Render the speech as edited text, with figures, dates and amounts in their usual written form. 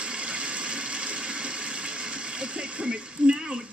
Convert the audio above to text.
Okay, Kermit, now.